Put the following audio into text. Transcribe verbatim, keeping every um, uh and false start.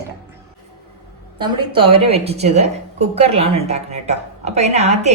നമ്മൾ ഈ തോര വറ്റിച്ചത് കുക്കറിലാണ് ഉണ്ടാക്കുന്നത് കേട്ടോ. അപ്പോൾ അതിനാദ്യം.